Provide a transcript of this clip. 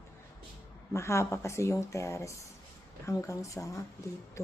Mahaba kasi yung terrace hanggang sa dito.